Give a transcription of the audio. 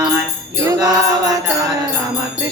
ಯುಗಾವತಾರ Ramakrishna.